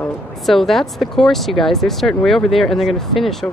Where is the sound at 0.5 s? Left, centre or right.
Centre.